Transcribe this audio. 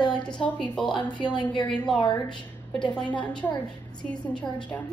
I like to tell people I'm feeling very large, but definitely not in charge, because he's in charge down here.